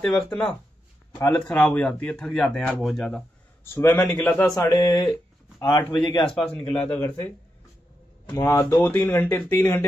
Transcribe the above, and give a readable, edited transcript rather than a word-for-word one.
वक्त ना हालत ख़राब हो जाती है, थक जाते हैं यार बहुत ज़्यादा। सुबह मैं निकला था 8:30 बजे के आसपास निकला था घर से, वहाँ 2-3 घंटे 3 घंटे।